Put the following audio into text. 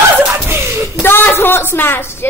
Nice hot smash.